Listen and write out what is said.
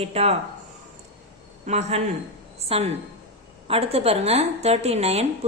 பேட்டா மகன், சன். அடுத்து பாருங்க, 39.